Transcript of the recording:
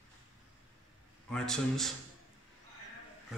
Items.